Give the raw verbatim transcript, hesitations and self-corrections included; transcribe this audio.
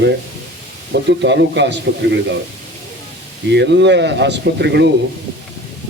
ಮತ್ತು ತಾಲೂಕಾ ಆಸ್ಪತ್ರೆಗಳಿದ್ದಾವೆ. ಈ ಎಲ್ಲ ಆಸ್ಪತ್ರೆಗಳು.